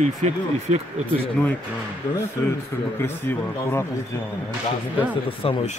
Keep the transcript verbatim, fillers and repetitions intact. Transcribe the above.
Эффект, эффект, то есть Цветной экран. Все это как бы красиво, аккуратно сделано. Вообще, мне кажется, это самое вообще.